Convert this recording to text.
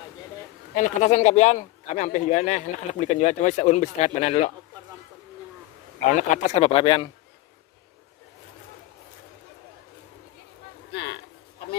Enak atasan kah pian? Kami ampih jua nih, handak bulikan jua. Coba ulun beristirahat banar dulu. Kalau naik ke atas kada apa-apa pian. Nah, kami